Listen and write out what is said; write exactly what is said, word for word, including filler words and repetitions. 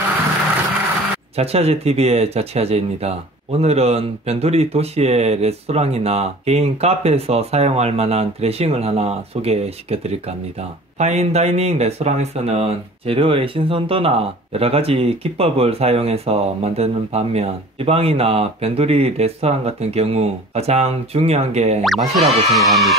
자취아재티비의 자취아재입니다. 오늘은 변두리 도시의 레스토랑이나 개인 카페에서 사용할 만한 드레싱을 하나 소개시켜 드릴까 합니다. 파인 다이닝 레스토랑에서는 재료의 신선도나 여러가지 기법을 사용해서 만드는 반면 지방이나 변두리 레스토랑 같은 경우 가장 중요한 게 맛이라고 생각합니다.